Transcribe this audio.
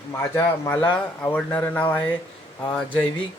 मला आवडणारं नाव आहे जैविक.